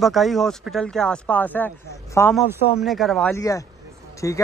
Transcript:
बकाई hospital के आसपास है। फार्म हाउस तो हमने करवा लिया है, ठीक है।